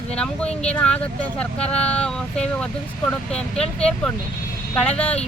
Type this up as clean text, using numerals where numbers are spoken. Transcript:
ನಮಗೂ ಹಿಂಗೇನೋ ಆಗುತ್ತೆ, ಸರ್ಕಾರ ಸೇವೆ ಒದಗಿಸ್ಕೊಡುತ್ತೆ ಅಂತೇಳಿ ಸೇರಿಕೊಂಡ್ವಿ. ಕಳೆದ.